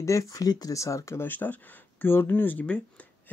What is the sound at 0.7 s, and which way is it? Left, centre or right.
Speech, left.